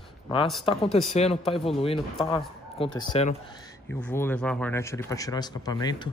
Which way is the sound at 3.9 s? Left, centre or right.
Centre.